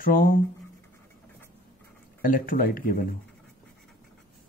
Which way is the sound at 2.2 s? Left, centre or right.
Left.